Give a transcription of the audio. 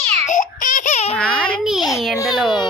మారని ఎండలో.